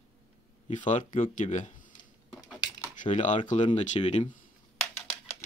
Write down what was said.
Bir fark yok gibi. Şöyle arkalarını da çevireyim.